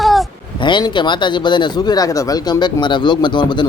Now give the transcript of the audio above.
હેન કે માતાજી બધાને સુખી રાખે. તો welcome back મારા વ્લોગમાં તમારું બધાનું.